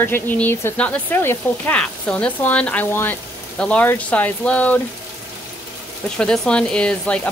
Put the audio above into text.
You need, so it's not necessarily a full cap. So in this one, I want the large size load, which for this one is like